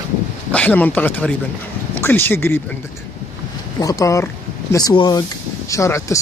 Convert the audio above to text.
أحلى منطقة تقريبا، وكل شيء قريب عندك، القطار، الأسواق، شارع.